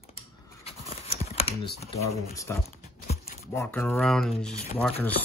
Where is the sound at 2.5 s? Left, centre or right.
Centre.